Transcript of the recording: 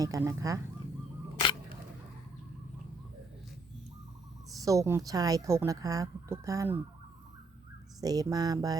กันนะคะ ทรงชายธงนะคะทุกท่าน เสมาใบ